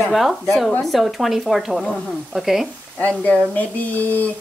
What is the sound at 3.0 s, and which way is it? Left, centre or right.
Speech, left.